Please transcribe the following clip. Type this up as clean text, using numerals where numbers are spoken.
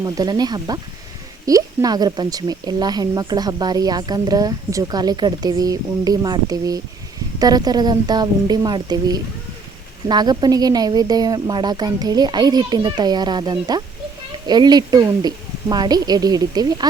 ಮೊದಲನೇ ಹಬ್ಬ ಈ ನಾಗರ ಪಂಚಮಿ. ಎಲ್ಲ ಹೆಣ್ಮಕ್ಳ ಹಬ್ಬ ರೀ. ಯಾಕಂದ್ರೆ ಜೋಕಾಲಿ ಕಟ್ತೀವಿ, ಉಂಡೆ ಮಾಡ್ತೀವಿ, ಥರ ಥರದಂಥ ಉಂಡೆ ಮಾಡ್ತೀವಿ. ನಾಗಪ್ಪನಿಗೆ ನೈವೇದ್ಯ ಮಾಡಾಕ ಅಂಥೇಳಿ 5 ಹಿಟ್ಟಿಂದ ತಯಾರಾದಂಥ ಎಳ್ಳಿಟ್ಟು ಉಂಡೆ ಮಾಡಿ ಎಡೆ ಹಿಡಿತೀವಿ.